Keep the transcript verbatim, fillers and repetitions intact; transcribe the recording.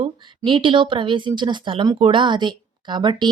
నీటిలో ప్రవేశించిన స్థలం కూడా అదే. కాబట్టి.